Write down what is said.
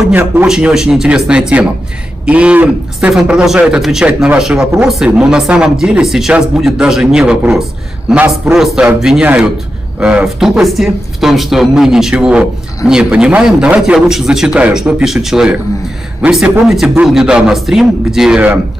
Очень-очень интересная тема. И Стефан продолжает отвечать на ваши вопросы, но на самом деле сейчас будет даже не вопрос. Нас просто обвиняют в тупости, в том, что мы ничего не понимаем. Давайте я лучше зачитаю, что пишет человек. Вы все помните, был недавно стрим, где